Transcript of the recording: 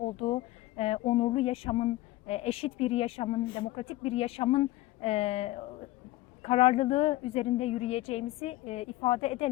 Olduğu onurlu yaşamın, eşit bir yaşamın, demokratik bir yaşamın kararlılığı üzerinde yürüyeceğimizi ifade edelim.